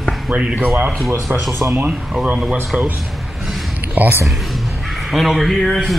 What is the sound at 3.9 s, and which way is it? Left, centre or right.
Speech, right.